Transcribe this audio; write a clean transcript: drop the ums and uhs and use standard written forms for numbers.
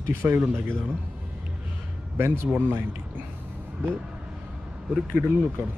65 ഉണ്ടാക്കിയതാണ് ബെൻസ് 190. ഇത് ഒരു കിടിലൻ ലുക്കാണ്.